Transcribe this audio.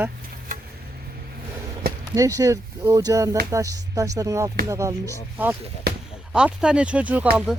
Nevşehir ocağında taşların altında kalmış. 6 tane çocuğu kaldı.